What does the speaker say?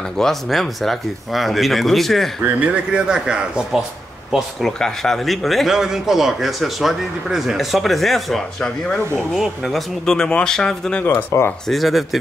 Negócio mesmo? Será que combina comigo? Depende de você. Vermelho é cria da casa. Posso colocar a chave ali pra ver? Não, ele não coloca. Essa é só de presença. É só presença? Só. A chavinha vai no bolso. Ô, louco, o negócio mudou mesmo. A chave do negócio. Ó, vocês já devem ter